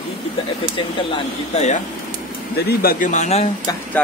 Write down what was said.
Kita efisienkan lahan kita ya. Jadi bagaimanakah